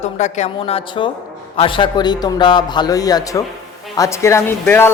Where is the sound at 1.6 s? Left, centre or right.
Centre.